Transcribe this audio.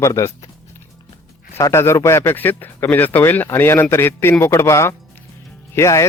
जबरदस्त. 60,000 रुपये अपेक्षित, कमी जास्त होईल. आणि यानंतर हे तीन बोकड पहा, हे आहेत.